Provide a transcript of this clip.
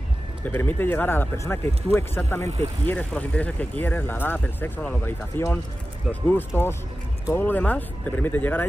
Te permite llegar a la persona que tú exactamente quieres, con los intereses que quieres, la edad, el sexo, la localización, los gustos, todo lo demás, te permite llegar a